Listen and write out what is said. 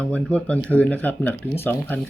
วันทั่วกลางคืนนะครับ หนักถึง 2,000